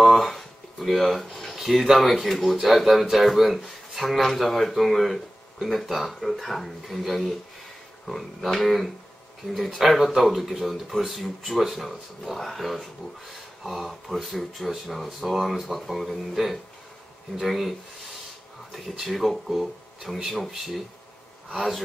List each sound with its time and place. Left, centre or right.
0.1 s a sound: centre
2.4 s speech: centre
19.0 s speech: centre